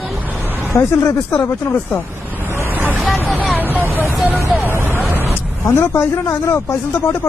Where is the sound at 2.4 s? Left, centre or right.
Right.